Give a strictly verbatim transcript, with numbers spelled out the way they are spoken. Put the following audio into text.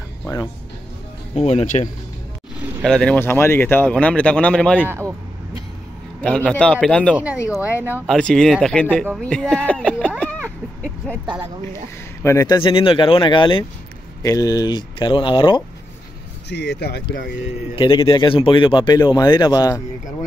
Bueno, muy bueno, che. Acá la tenemos a Mari que estaba con hambre. ¿Está con hambre, Mari? Ah, uh. Nos estaba esperando. Piscina, digo, bueno. A ver si viene esta gente. La comida, digo, ah, no está la comida. Bueno, está encendiendo el carbón acá, Ale. El carbón, ¿agarró? Sí, está, espera que... ¿Querés que te alcance un poquito de papel o madera para...? Sí, sí, el carbón.